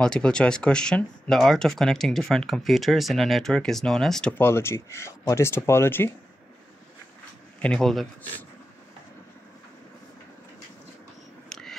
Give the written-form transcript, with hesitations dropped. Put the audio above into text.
Multiple choice question. The art of connecting different computers in a network is known as topology. What is topology? Can you hold it?